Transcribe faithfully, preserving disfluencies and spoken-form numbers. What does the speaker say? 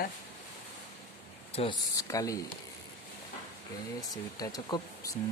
Jos sekali. Oke, sudah cukup.